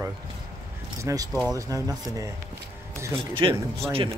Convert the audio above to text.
There's no spa, there's no nothing here. It's gonna complain.